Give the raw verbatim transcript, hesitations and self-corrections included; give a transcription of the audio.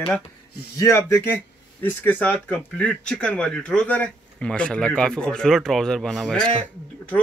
है ना। ये आप देखें, इसके साथ कंप्लीट चिकन वाली ट्राउजर है। माशाल्लाह, काफी खूबसूरत ट्राउजर बना हुआ है इसका।